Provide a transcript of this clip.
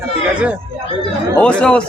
ঠিক আছে। অবশ্যই অবশ্যই।